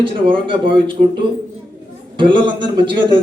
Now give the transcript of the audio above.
ఇచ్చిన వరంగా భావించుకుంటూ పిల్లలందరినీ మంచిగా.